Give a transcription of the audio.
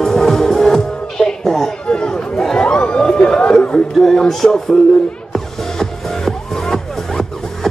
Shake that. Every day I'm shuffling.